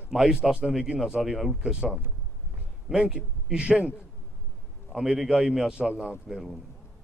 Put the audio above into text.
Մայիս 11-ին 1920։ Մենք իշենք Ամերիկայի Միացյալ Նահանգներուն։